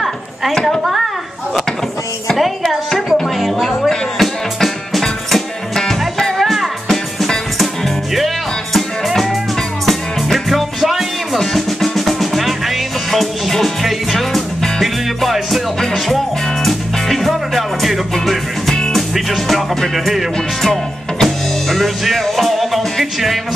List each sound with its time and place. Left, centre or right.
0.0 s a sound: centre
0.7 s music: centre
2.3 s music: centre
8.7 s music: centre
16.6 s music: centre